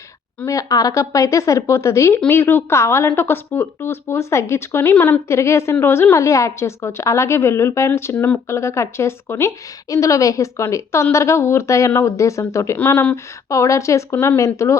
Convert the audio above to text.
అరకప్పు అయితే సరిపోతుంది. మీరు కావాలంటే ఒక 2 స్పూన్స్ తగ్గించుకొని మనం తిరిగేసిన రోజు మళ్ళీ యాడ్ చేసుకోవచ్చు. అలాగే వెల్లుల్లిపాయలు చిన్న ముక్కలుగా కట్ చేసుకొని ఇందులో వేసేసుకోండి. తొందరగా ఊరుతాయి అన్న ఉద్దేశంతో మనం పౌడర్ చేసుకున్న మెంతులు.